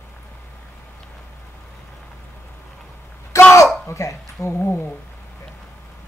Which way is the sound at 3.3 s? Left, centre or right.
Left.